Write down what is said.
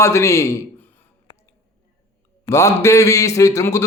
Vagdevi Shri Trimukha.